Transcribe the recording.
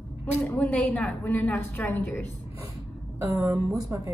When they're not strangers. What's my favorite?